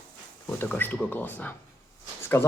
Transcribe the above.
Ось така штука класна. Сказав.